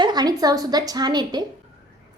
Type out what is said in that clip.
आणि चवसुद्धा छान येते.